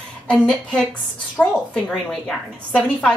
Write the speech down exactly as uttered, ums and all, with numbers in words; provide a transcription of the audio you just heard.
And Knit Picks Stroll fingering weight yarn, seventy-five.